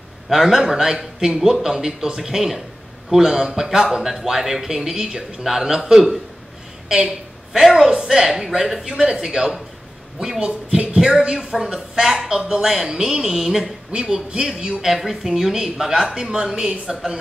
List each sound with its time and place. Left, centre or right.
0.3 s a woman's voice: centre
13.9 s speech: right
14.9 s speech: centre